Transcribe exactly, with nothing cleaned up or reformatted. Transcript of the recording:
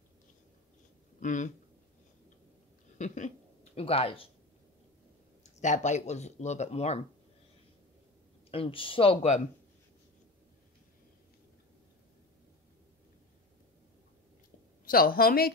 Mm. You guys, that bite was a little bit warm. And so good. So, homemade.